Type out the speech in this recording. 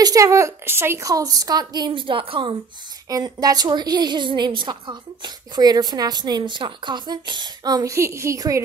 Used to have a site called scottgames.com, and that's where his name is Scott Cawthon. The creator of FNAF's name is Scott Cawthon. He created.